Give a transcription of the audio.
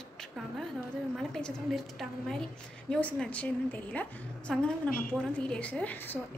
இருக்காங்க. அதாவது மழை பெஞ்சதால் நிறுத்திட்டாங்க. அந்த மாதிரி நியூஸ் இருந்துச்சு, என்னன்னு தெரியல. ஸோ அங்கே தான் நம்ம போகிறோம் 3 டேஸு. ஸோ.